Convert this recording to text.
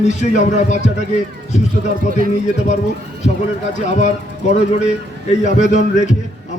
নিশ্চয়ই আমরা বাচ্চাটাকে সুস্থতার পথে নিয়ে যেতে পারবো। সকলের কাছে আবার করজোড়ে এই আবেদন রেখে।